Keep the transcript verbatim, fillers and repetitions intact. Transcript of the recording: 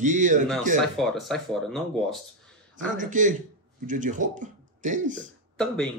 Não, O que que é? sai fora, sai fora, não gosto. Ah, de quê? Podia de roupa? Tênis? Também.